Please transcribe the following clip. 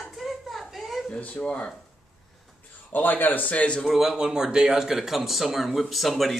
Good at that, babe. Yes, you are. All I gotta say is if it went one more day, I was gonna come somewhere and whip somebody's.